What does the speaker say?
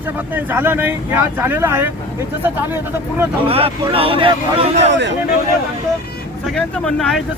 नाही झालं नाही, हे आज झालेलं आहे. हे जसं चालू आहे तसं पूर्ण चालू आहे. सगळ्यांचं म्हणणं आहे. जसं.